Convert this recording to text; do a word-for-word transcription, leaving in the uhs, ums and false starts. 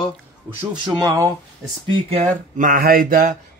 وشوف شو معه speaker مع هيدا.